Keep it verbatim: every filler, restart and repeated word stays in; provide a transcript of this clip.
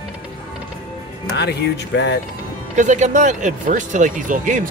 Not a huge bet. Because like I'm not adverse to like these old games.